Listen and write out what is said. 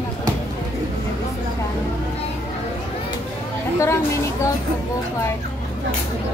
Ito rang mini golf ug go-kart.